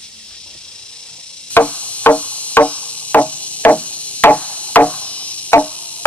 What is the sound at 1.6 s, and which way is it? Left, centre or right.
Music, left.